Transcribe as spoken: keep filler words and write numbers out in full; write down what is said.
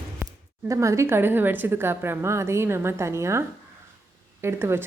இந்த மாதிரி கடுகு வெடிச்சதுக்கு அப்புறமா அதையும் நம்ம தனியாக எடுத்து வச்சு.